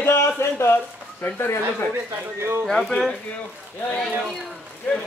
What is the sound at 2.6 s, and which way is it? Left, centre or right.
Speech, centre.